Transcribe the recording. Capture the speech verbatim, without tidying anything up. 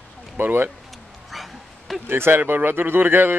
About what? You excited about rum? Do, do it again.